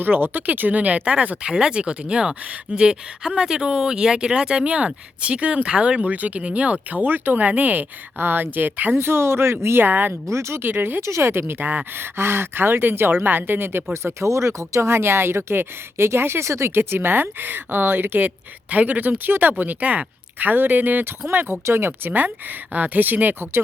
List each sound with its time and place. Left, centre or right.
0.0 s speech: right
9.0 s speech: right
10.2 s speech: right
10.7 s speech: right
11.0 s speech: right
13.9 s speech: right
16.7 s speech: right